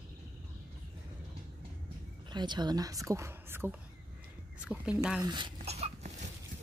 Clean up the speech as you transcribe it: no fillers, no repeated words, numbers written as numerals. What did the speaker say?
ផ្លែច្រើនណាស់ស្គុះស្គុះស្គុះពេញដើម។